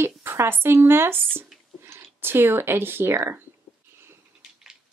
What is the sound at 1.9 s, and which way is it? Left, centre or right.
Speech, right.